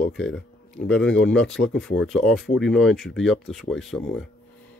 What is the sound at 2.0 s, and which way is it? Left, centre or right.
Speech, centre.